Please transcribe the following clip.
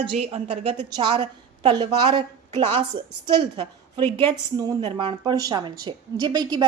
જે અંતર્ગત ચાર તલવાર ક્લાસ સ્ટીલ્થ ફ્રિગેટ્સનું નિર્માણ પણ સામેલ છે, જે પૈકી